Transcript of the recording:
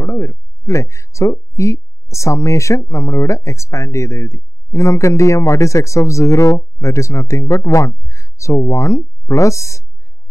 വരും, അല്ലേ? സോ ഈ സമ്മേഷൻ നമ്മളിവിടെ എക്സ്പാൻഡ് ചെയ്ത് എഴുതി. ഇനി നമുക്ക് എന്ത് ചെയ്യാം? What is x of 0? That is nothing but 1. So 1 plus